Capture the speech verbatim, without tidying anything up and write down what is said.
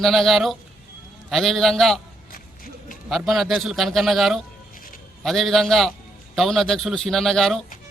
చిన్నన్న గారు, అదేవిధంగా అర్బన్ అధ్యక్షులు కనకన్న గారు, అదేవిధంగా టౌన్ అధ్యక్షులు సీనన్న గారు.